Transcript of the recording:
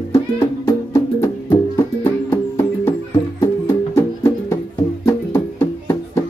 (no speech)